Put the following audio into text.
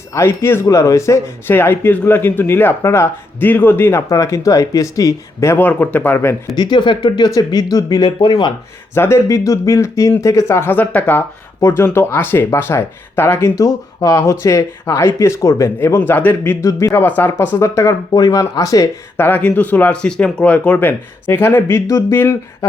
আইপিএসগুলো রয়েছে, সেই আইপিএসগুলো কিন্তু নিলে আপনারা দীর্ঘদিন আপনারা কিন্তু আইপিএসটি ব্যবহার করতে পারবেন। দ্বিতীয় ফ্যাক্টরটি হচ্ছে বিদ্যুৎ বিলের পরিমাণ। যাদের বিদ্যুৎ বিল 3 থেকে 4 হাজার টাকা পর্যন্ত আসে বাসায়, তারা কিন্তু হচ্ছে আইপিএস করবেন এবং যাদের বিদ্যুৎ বিল বা 4-5 হাজার টাকার পরিমাণ আসে, তারা কিন্তু সোলার সিস্টেম ক্রয় করবেন। এখানে বিদ্যুৎ বিল